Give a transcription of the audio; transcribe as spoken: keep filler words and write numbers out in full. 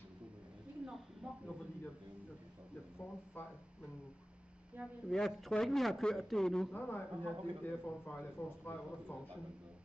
Ikke nok mock. Jo, fordi jeg, jeg, jeg får en fejl, men Jeg ved. Jeg tror ikke, vi har kørt det endnu. Nej, nej, men jeg, det, det jeg får en fejl. Jeg får en streg under function.